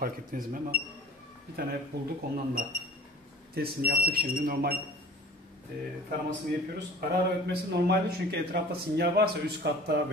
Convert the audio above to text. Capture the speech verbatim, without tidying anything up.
Fark ettiniz mi ama bir tane bulduk, ondan da testini yaptık şimdi. Normal e, taramasını yapıyoruz. Ara ara ötmesi normalde çünkü etrafta sinyal varsa üst katta.